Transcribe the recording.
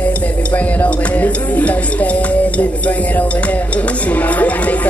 Baby, bring it over here. Thirsty, baby, bring it over here. See my money maker.